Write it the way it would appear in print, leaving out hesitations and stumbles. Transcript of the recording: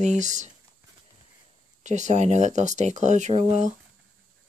These, just so I know that they'll stay closed real well.